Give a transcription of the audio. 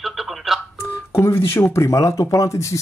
Come vi dicevo prima, l'altoparlante di